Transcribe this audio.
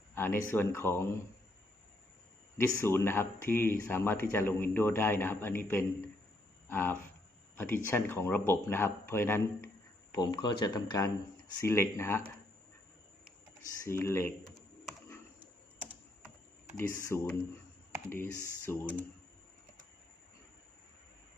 ในส่วนของ ดิสศูนย์นะครับที่สามารถที่จะลง Windows ได้นะครับ อันนี้เป็นpartition ของระบบนะครับ เพราะฉะนั้นผมก็จะทำการ select นะฮะ select disk 0 disk 0